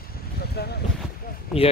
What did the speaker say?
Yeah.